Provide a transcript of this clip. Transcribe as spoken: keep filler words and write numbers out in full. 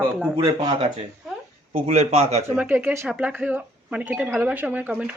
পুকুরের পাঁক আছে, পুকুরের পাঁক আছে। তোমরা কে কে শাপলা খেও, মানে খেতে ভালোবাসো, আমাকে কমেন্ট।